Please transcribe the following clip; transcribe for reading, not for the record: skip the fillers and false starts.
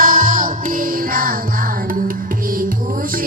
রক্তে রাঙালো একুশে।